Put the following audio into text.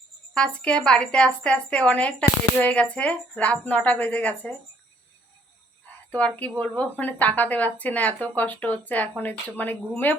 আজকে বাড়িতে আসতে আসতে অনেকটা দেরি হয়ে গেছে, রাত 9টা বেজে গেছে। তো আর কি বলবো, মানে তাকাতে পারছি না, এত কষ্ট হচ্ছে এখন একটু, মানে ঘুমে।